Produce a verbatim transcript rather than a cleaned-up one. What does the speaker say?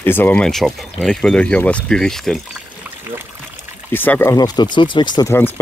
Ist aber mein Job. Ich will euch hier was berichten. Ich sage auch noch dazu, zwecks der Transparenz.